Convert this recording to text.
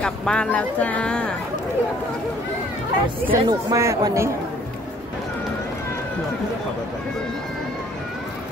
กลับบ้านแล้วจ้า สนุกมากวันนี้